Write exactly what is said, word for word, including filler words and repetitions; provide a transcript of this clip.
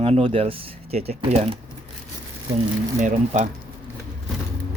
Mga noodles, check ko yan kung meron pa.